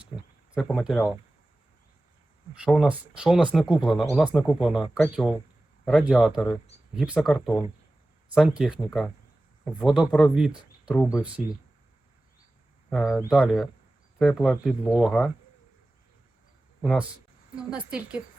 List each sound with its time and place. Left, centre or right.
0.1 s speech: left
0.5 s speech: centre
2.6 s speech: centre
13.1 s speech: centre
13.3 s speech: centre
16.8 s speech: centre